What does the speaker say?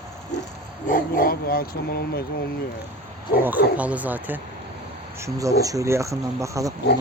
Mecbur abi, antrenman olmayınca olmuyor ya. Hava kapalı zaten. Şumuza da şöyle yakından bakalım.